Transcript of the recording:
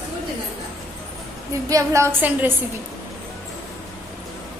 Divya Vlogs and Recipe.